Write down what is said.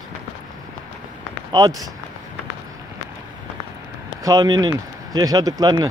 Ad kavminin yaşadıklarını.